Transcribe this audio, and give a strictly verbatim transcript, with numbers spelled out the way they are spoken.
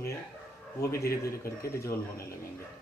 हुए हैं वो भी धीरे धीरे करके रिजॉल्व होने लगेंगे।